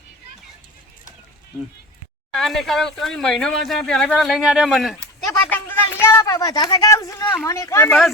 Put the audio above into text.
આ નહીં ખાવે ઉતરાયણ મહિનો માં પહેલા પહેલા લઈને આવ્યા મને. તે પતંગ તો લઈ આવો, પણ બધા સગાવું છું ને મને. એ બસ.